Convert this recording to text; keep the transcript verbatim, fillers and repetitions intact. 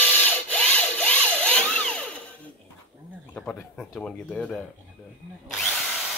Cepat ya, cuman gitu ya udah. Udah.